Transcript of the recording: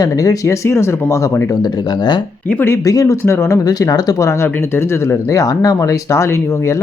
அந்த நிகழ்ச்சியை சீரும் சிறப்புமாக பண்ணிட்டு வந்துட்டு இருக்காங்க. இப்படி பிஹைண்ட்வுட்ஸ் நிறுவனம் நிகழ்ச்சி நடத்த போறாங்க அப்படின்னு தெரிஞ்சதுல இருந்தே அண்ணாமலை, ஸ்டாலின் இவங்க